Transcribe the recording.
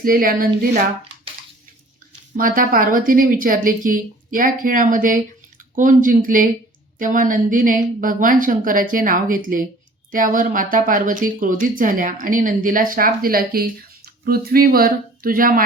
असलेल्या नंदीला माता पार्वतीने विचारले की या खेळामध्ये कोण जिंकले? तेव्हा नंदीने भगवान शंकराचे नाव घेतले. त्यावर माता पार्वती क्रोधित झाल्या आणि नंदीला शाप दिला की पृथ्वीवर तुझ्या.